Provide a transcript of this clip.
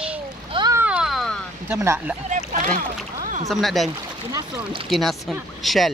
Ah. Unsa man na? Okay. Unsa man na deng? Kinason. Kinason. Shell.